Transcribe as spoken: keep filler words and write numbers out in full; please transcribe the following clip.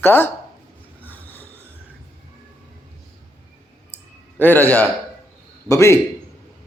का? ए राजा, बबी.